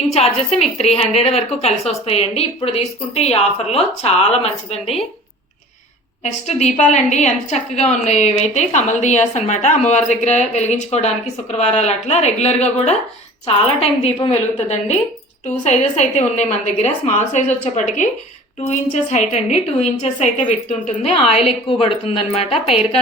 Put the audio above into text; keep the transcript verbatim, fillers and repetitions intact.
Charges మీకు three hundred వరకు కలిసి వస్తాయండి. ఇప్పుడు తీసుకుంటే ఈ ఆఫర్లో చాలా మంచిదండి. నెక్స్ట్ దీపాలండి, ఎంత చక్కగా ఉన్నాయి ఇవైతే. కమల్ దియాస్ అనమాట. అమ్మవారి దగ్గర వెలిగించుకోవడానికి శుక్రవారాలు అట్లా రెగ్యులర్గా కూడా చాలా టైం దీపం వెలుగుతుందండి. టూ సైజెస్ అయితే ఉన్నాయి మన దగ్గర. స్మాల్ సైజ్ వచ్చేప్పటికి two inches height అండి. టూ ఇంచెస్ అయితే విడ్త్ ఉంటుంది. ఆయిల్ ఎక్కువ పడుతుంది అనమాట. పేరుక.